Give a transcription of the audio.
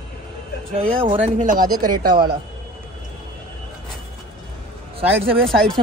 तो ये हॉर्न इसमें लगा दिया करेटा वाला, साइड से भैया, साइड से।